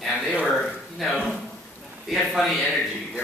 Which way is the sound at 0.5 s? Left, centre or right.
Centre.